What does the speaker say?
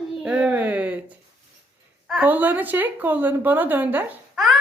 Evet. Kollarını çek, kollarını bana dönder.